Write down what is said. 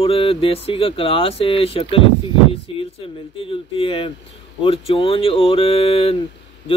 और देसी का क्रास है, शक्ल इसी की सील से मिलती जुलती है और चोंच और जो।